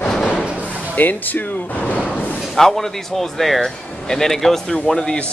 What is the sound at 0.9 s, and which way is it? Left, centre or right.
Speech, left.